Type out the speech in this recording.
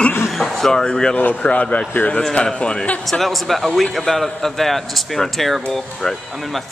Sorry, we got a little crowd back here. That's kind of funny. So that was about a week of that, just feeling terrible. Right. I'm in my